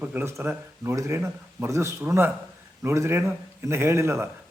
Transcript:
ಕಳಿಸ್ತಾರೆ. ನೋಡಿದ್ರೇನು ಮರುದಿವ್ಸ ಶುರುನ ನೋಡಿದ್ರೇನು ಇನ್ನೂ ಹೇಳಿಲ್ಲಲ್ಲ.